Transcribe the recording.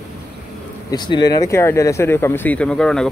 It's still in the car there, they said you can see it when I go around and go.